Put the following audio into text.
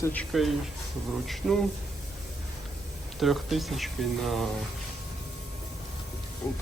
Тисячкою вручну, 3000 на.